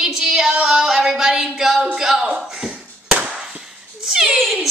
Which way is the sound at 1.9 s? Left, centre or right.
Centre.